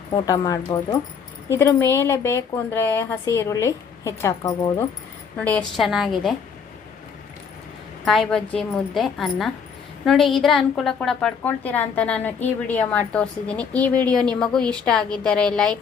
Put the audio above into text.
ಊಟ ಮಾಡ್ಬೋದು. ಇದ್ರ ಮೇಲೆ ಬೇಕು ಅಂದರೆ ಹಸಿ ಈರುಳ್ಳಿ ಹೆಚ್ಚಾಕೋಬೋದು. ನೋಡಿ, ಎಷ್ಟು ಚೆನ್ನಾಗಿದೆ ಕಾಯಿ ಬಜ್ಜಿ, ಮುದ್ದೆ, ಅನ್ನ. ನೋಡಿ, ಇದರ ಅನುಕೂಲ ಕೂಡ ಪಡ್ಕೊಳ್ತೀರಾ ಅಂತ ನಾನು ಈ ವಿಡಿಯೋ ಮಾಡಿ ತೋರಿಸಿದ್ದೀನಿ. ಈ ವಿಡಿಯೋ ನಿಮಗೂ ಇಷ್ಟ ಆಗಿದ್ದರೆ ಲೈಕ್.